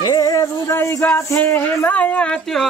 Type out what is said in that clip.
हे रुँदै गथे माया त्यो।